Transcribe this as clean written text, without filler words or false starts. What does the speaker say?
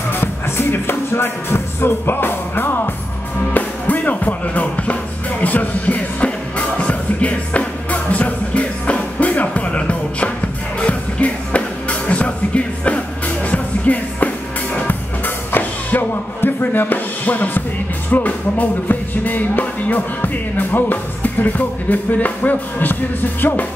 I see the future like a crystal ball, nah. We don't follow no trends. It's us against them. It's us against them. It's us against them. We don't follow no trends. It's us against them. It's us against them. It's us against them. Yo, I'm different than most when I'm spitting these flows. My motivation ain't money, yo, getting them hoes. I stick to the code that if it ain't real, this shit is a joke.